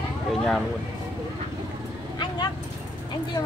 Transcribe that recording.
Về nhà luôn. Anh nhá. Anh kia.